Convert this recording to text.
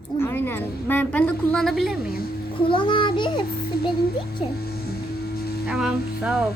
Aynen. Ben de kullanabilir miyim? Kullan abi, hepsi benim değil ki. Tamam, sağ ol.